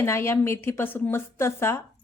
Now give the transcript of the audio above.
ना या मेथीपासून मस्त असा.